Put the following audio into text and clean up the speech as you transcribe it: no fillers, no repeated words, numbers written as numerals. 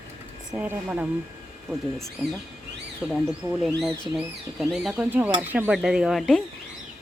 సరే, మనం పూజ చేసుకుందాం. చూడండి పూలు ఎన్ని వచ్చినాయి. ఇక నిన్న కొంచెం వర్షం పడ్డది కాబట్టి.